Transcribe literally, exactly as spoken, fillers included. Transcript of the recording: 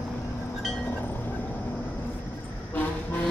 (no speech)